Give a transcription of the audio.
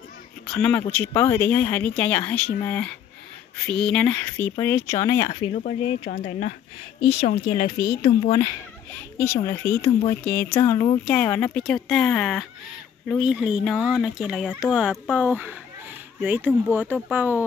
Qhov no mas kuv tsis paub hais tias yog hais li cas yom, tab sis mas fiv no na, fiv pob zeb tsov na yom, fiv lub pob zeb tsov ntawm no. Ib xyoos ces lawv fiv ib tug npua na, ib xyoos lawv fiv ib tug npua ces txog lub caij uas noj peb caug tag lub ib hlis no no ces lawv yuav tuaj pauj, yuav ib tug npua tuaj pauj.